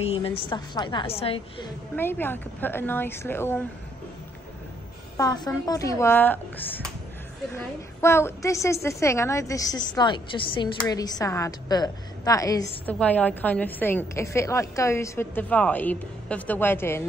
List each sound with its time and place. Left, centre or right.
0.0 s a woman's voice: left
2.0 s a woman's voice: centre
5.1 s a woman's voice: centre